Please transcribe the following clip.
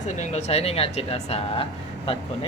ส่วนหนึ่งเราใช้ในงานจิตอาสา ตัดขน